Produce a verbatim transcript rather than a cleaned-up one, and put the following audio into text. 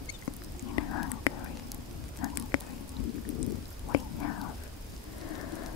In Hungary, Hungary, we have.